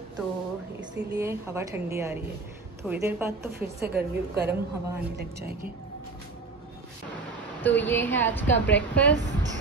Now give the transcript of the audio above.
तो इसीलिए हवा ठंडी आ रही है। थोड़ी देर बाद तो फिर से गर्म हवा आने लग जाएगी। तो ये है आज का ब्रेकफास्ट।